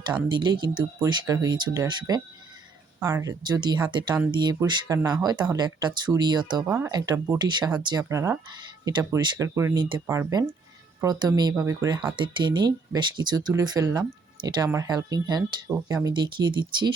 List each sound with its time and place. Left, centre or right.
0.3 s speech: centre